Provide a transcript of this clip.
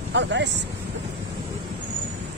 Halo guys.